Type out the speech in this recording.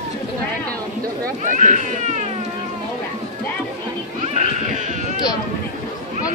Not right now. Don't drop that, Casey. Good.